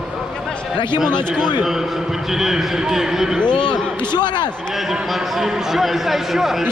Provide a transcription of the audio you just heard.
Рахим, он очкует. Пантелеев Сергей Глыбин. Вот, еще раз. Князев Максим. Еще.